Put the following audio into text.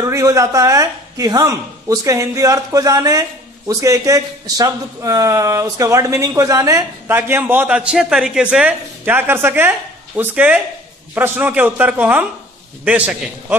जरूरी हो जाता है कि हम उसके हिंदी अर्थ को जाने, उसके एक एक शब्द, उसके वर्ड मीनिंग को जाने, ताकि हम बहुत अच्छे तरीके से क्या कर सकें, उसके प्रश्नों के उत्तर को हम दे सकें।